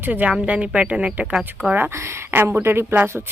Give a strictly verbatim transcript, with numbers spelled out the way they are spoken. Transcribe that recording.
হচ্ছে জামদানি প্যাটার্ন একটা কাজ করা, এমব্রয়ডারি প্লাস হচ্ছে।